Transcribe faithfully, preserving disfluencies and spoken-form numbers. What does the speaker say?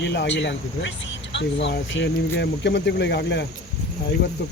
ಆಗಿಲ್ಲ ಆಗಿಲ್ಲ ಅಂತಿದ್ರು. ಈಗ ವ- ಸ- ನಿಮಗೆ ಮುಖ್ಯಮಂತ್ರಿಗಳು ಈಗಾಗಲೇ ಐವತ್ತು.